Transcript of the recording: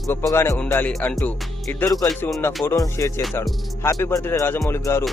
గొప్పగానే ఉండాలి అంటూ ఇద్దరు కలిసి ఉన్న ఫోటోను షేర్ చేశాడు. హ్యాపీ బర్త్డే రాజమౌళి గారు.